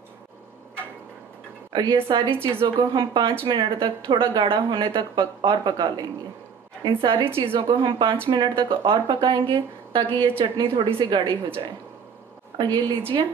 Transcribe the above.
और ये सारी चीज़ों को हम 5 मिनट तक थोड़ा गाढ़ा होने तक और पका लेंगे। इन सारी चीज़ों को हम 5 मिनट तक और पकाएंगे ताकि ये चटनी थोड़ी सी गाढ़ी हो जाए। और ये लीजिए,